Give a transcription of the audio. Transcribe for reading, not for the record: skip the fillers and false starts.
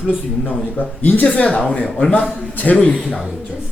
플러스 6 나오니까 인제서야 나오네요. 얼마? 제로 이렇게 나오겠죠.